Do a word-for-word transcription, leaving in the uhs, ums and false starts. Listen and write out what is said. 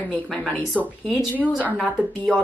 I make my money. So page views are not the be all.